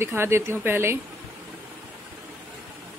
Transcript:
दिखा देती हूँ पहले।